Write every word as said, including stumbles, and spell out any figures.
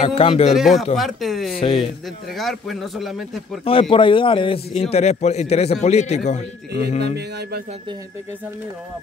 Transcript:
A cambio del voto. Aparte de, sí. de entregar, pues no solamente es porque... No es por ayudar, es interés, interés político. Y uh-huh. También hay bastante gente que se admiró.